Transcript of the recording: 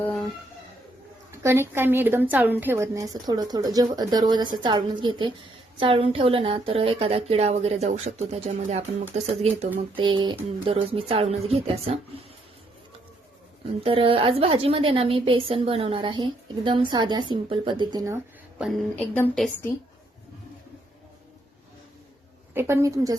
कणिक काय मी एकदम चाळून ठेवत नाही, असं थोडं थोडं जे दररोज असं चाळूनच घेते. चाळून ठेवलं ना तर एखादा किडा वगैरे जाऊ शकतो त्याच्यामध्ये, आपण मग तसंच घेतो, मग ते दररोज मी चाळूनच घेते असं. तर आज भाजीमध्ये ना मी बेसन बनवणार आहे, एकदम साध्या सिंपल पद्धतीनं, पण एकदम टेस्टी. ते पण मी तुमच्या.